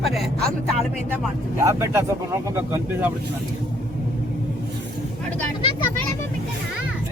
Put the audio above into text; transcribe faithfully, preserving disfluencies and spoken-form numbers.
ಆದ್ರೂ ತಾಳ್ಮೆಯಿಂದ ಮಾಡ್ತೀವಿ. ಯಾವ ಬೆಟ್ಟ ಸ್ವಲ್ಪ ನೋಡ್ಕೊಬೇಕು, ಕನ್ಫ್ಯೂಸ್ ಆಗ್ಬಿಡ್ತೀನಿ ನನಗೆ. ಕಬಾಳಮ್ಮ ಬೆಟ್ಟನಾ?